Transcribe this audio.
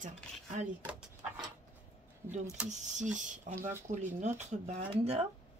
Allez. Donc ici, on va coller notre bande.